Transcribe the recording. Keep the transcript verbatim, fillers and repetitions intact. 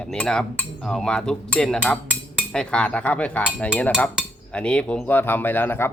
แบบนี้นะครับเอามาทุกเส้นนะครับ ให้ขาดนะครับให้ขาดอย่างเงี้ยนะครับ อันนี้ผมก็ทำไปแล้วนะครับ